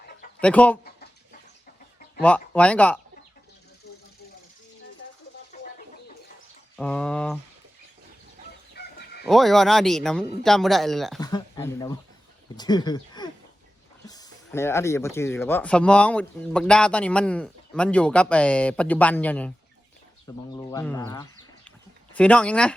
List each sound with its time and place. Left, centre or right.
0.4 s speech: centre
0.9 s bird: left
2.2 s speech: centre
3.9 s vehicle: left
5.5 s bird: left
6.7 s speech: centre
8.7 s fowl: left
9.2 s speech: centre
11.2 s speech: centre